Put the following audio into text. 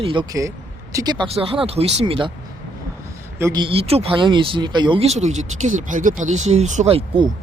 이렇게 티켓 박스가 하나 더 있습니다. 여기 이쪽 방향에 있으니까 여기서도 이제 티켓을 발급 받으실 수가 있고.